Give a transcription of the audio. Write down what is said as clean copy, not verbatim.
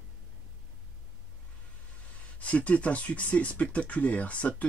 C'était un succès spectaculaire. Sa